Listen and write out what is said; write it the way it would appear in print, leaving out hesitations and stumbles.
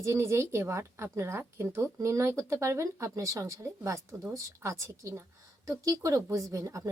নিজে নিজেই এবার আপনারা কিন্তু নির্ণয় করতে পারবেন আপনার সংসারে বাস্তুদোষ আছে কি না। তো কি করে বুঝবেন আপনার?